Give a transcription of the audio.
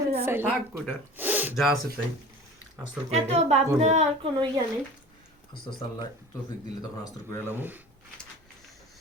থাক, ওইটা যা আছে তাই আস্তর করে এত ভাবনা আর কোনো ইয়া নেই। আস্তে আস্তে আল্লাহ তৌফিক দিলে তখন আস্তর করে এলাম।